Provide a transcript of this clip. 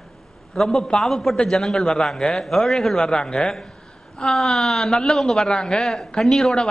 ரொம்ப பாவப்பட்ட ஜனங்கள் வர்றாங்க, ஏழைகள் வர்றாங்க, நல்லவங்க வர்றாங்க, கண்ணீரோட.